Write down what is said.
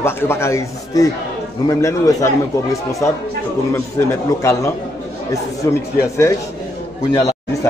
Yo pa ka reziste. Nou menm lè nou wè sa, nou menm kòm responsab, tankou nou menm se mèt lokal lan, enstitisyon Mix Pierre Serge, kounye a la. Sa.